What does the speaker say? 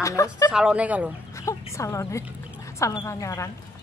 Salone ka lho. Salone. Salon anyaran.